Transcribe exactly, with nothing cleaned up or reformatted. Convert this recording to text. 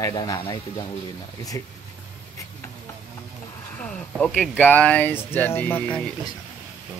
Danana itu jang ulina gitu. Oke guys, jadi Makan pisang.